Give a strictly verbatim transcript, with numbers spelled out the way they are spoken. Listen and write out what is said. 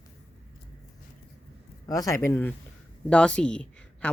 แล้วก็ใส่เป็นดอสี่